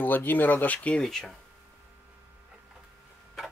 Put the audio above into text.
Владимира Дашкевича.